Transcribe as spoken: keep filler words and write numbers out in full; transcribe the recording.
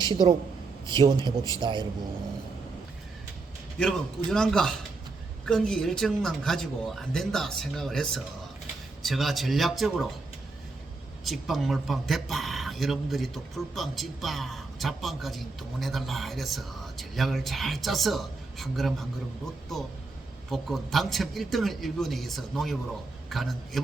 시도록 기원해 봅시다, 여러분. 여러분, 꾸준함과 끈기 열정만 가지고 안 된다 생각을 해서 제가 전략적으로 직방, 몰빵, 대빵, 여러분들이 또 풀빵, 찐빵, 잡빵까지 동원해달라 이래서 전략을 잘 짜서 한 걸음 한 걸음 로또 복권 당첨 일 등을 일궈내기 위해서 농협으로 가는.